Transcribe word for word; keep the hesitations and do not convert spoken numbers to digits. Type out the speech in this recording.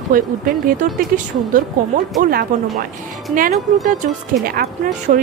হয়ে উঠবেন ভেতর থেকে সুন্দর, কোমল ও লাবণ্যময়। ন্যানোগ্লুটা জুস খেলে আপনার শরীর।